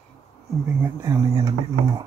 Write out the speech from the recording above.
And bring that down again a bit more.